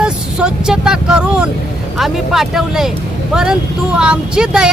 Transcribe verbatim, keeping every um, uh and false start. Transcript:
स्वच्छता करून आम्ही पाठवले, परंतु आमची दया.